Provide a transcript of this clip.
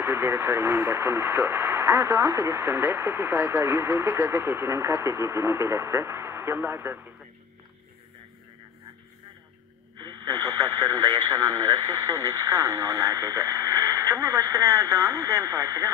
Ödülleri töreninde konuştu. Erdoğan, Filistin'de 8 ayda 150 gazetecinin katledildiğini belirtti. Yıllardır bize Filistin topraklarında yaşananlara seslerini çıkarmıyorlar dedi. Cumhurbaşkanı Erdoğan, DEM Partili